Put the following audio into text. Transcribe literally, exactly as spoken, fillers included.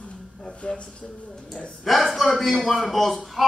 That's going to be one of the most